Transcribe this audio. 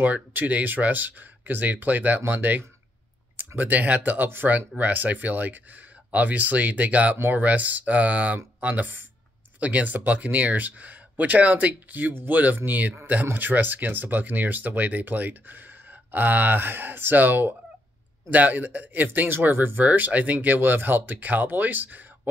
Short 2 days rest because they played that Monday, but they had the upfront rest, I feel like. Obviously, they got more rest against the Buccaneers, which I don't think you would have needed that much rest against the Buccaneers the way they played. So that if things were reversed, I think it would have helped the Cowboys.